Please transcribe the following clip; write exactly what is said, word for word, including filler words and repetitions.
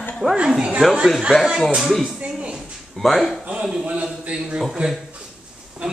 Why are you jumping back on me? Singing. Mike? I want to do one other thing real Okay. quick.